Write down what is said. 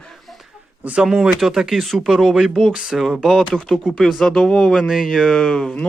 Замовить отакий суперовий бокс. Багато хто купив, задоволений.